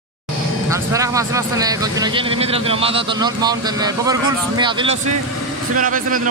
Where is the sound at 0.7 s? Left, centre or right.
Centre.